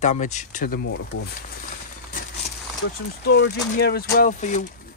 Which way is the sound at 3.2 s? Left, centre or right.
Left.